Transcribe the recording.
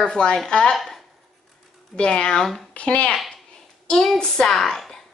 Line up, down, connect. Inside.